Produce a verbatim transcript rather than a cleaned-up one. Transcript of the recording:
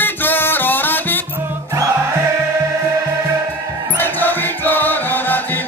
Witũ rora. Maitũ witũ rora.